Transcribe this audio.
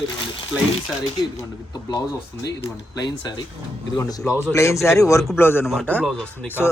ఇదిగోండి ప్లెయిన్ శారీకి ఇదిగోండి విత్ బ్లౌజ్ వస్తుంది. ఇదిగోండి ప్లెయిన్ శారీ, ఇదిగోండి blouse. Plain sari work blouse అనమాట. బ్లౌజ్ వస్తుంది.